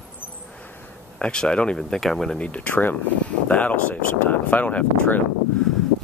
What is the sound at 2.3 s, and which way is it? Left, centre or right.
Speech, left.